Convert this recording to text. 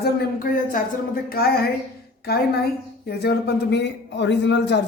नेमकं या चार्जरमध्ये काय आहे, काय नाही, याच्यावर पण तुम्ही ओरिजिनल चार्जर.